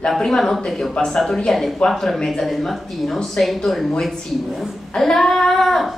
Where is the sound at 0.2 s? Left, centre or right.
Centre.